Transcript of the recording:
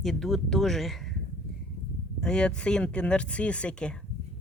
Ідуть теж гіацинти, нарцисики.